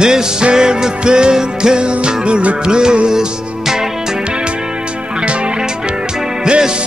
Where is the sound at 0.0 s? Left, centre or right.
Right.